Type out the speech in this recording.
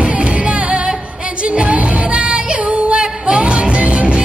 Winner, and you know that you were born to be.